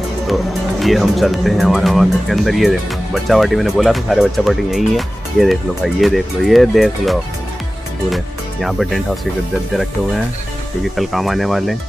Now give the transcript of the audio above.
तो ये हम चलते हैं हमारे मामा घर के अंदर। ये देख लो बच्चा पार्टी, मैंने बोला था सारे बच्चा पार्टी यहीं है। ये देख लो भाई, ये देख लो, ये देख लो पूरे यहाँ पे टेंट हाउस के गद्दे रखे हुए हैं क्योंकि कल काम आने वाले हैं।